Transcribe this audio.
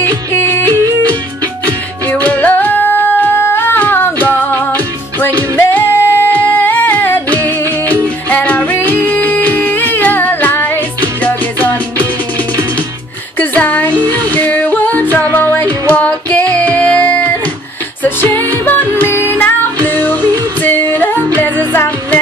You were long gone when you met me, and I realized the joke is on me. 'Cause I knew you were trouble when you walk in. So shame on me now, flew me to the places I've